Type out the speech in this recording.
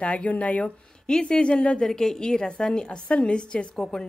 దాగి ఉన్నాయో. ఈ సీజన్లో దొరికే ఈ రసాన్ని అస్సలు మిస్ చేసుకోకుండా.